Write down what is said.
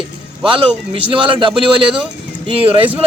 వాళ్ళు మిషన్ వాళ్ళకి డబ్బులు ఇవ్వలేదు. ఈ రైస్ మిల్.